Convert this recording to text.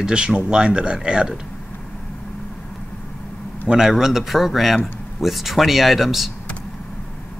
Additional line that I've added. When I run the program with 20 items,